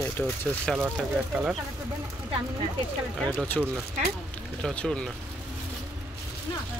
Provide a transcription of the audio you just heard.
এটা হচ্ছে সালোয়ার থাকবে এক কালার, আর এটা হচ্ছে ওড়না, এটা হচ্ছে ওড়না।